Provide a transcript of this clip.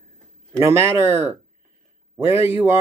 No matter where you are.